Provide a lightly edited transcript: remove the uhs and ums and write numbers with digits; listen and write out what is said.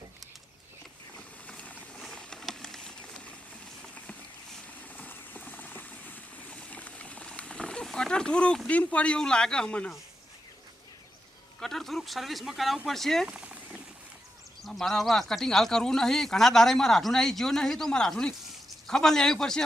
Cutter થોડુંક dim પડી એવું લાગે મને. કટર થોડુંક સર્વિસમાં કરાવવું પડશે. મારા હવે કટિંગ હાલ કરવું નહીં. ઘણા દાડે મારા આઢું નહીં જ્યો નહીં તો મારા આઢુની ખબર લેવી પડશે.